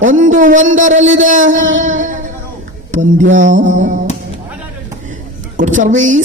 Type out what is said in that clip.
1-1ರಲ್ಲಿದೆ ಪಂದ್ಯ. Good service.